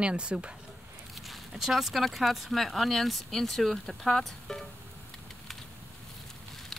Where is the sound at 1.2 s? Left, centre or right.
Centre.